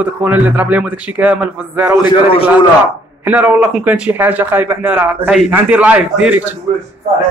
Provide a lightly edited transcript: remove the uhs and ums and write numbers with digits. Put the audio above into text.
داك خونا اللي ضرب لهم داك الشيء كامل في الزيرو واللي قال هذيك الهضرة. حنا راه والله كون كانت شي حاجة خايبة حنا راه غندير live direct.